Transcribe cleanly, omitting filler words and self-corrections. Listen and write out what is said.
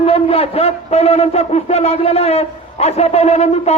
नोंद घ्या. ज्या पैलवानांच्या कुस्त्या लागलेल्या आहेत अशा पैलवानांनी.